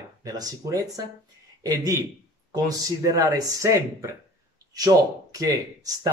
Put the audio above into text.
Nella sicurezza e di considerare sempre ciò che sta.